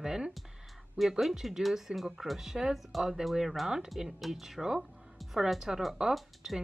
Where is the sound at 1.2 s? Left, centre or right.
Centre.